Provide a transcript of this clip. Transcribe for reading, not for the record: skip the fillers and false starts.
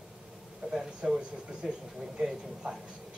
But then so is his decision to engage in piracy.